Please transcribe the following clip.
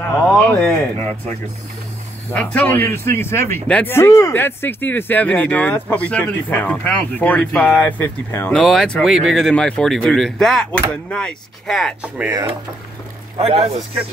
All in. No, it's like a. I'm telling you, this thing is heavy. That's 60 to 70, dude. Yeah, no, that's probably 50 pounds. 70 fucking pounds, I guarantee you. 45, 50 pounds. No, that's way bigger than my 40 footer. Dude, that was a nice catch, man. All right, guys, let's catch.